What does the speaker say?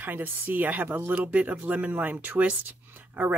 Kind of see I have a little bit of lemon lime twist around.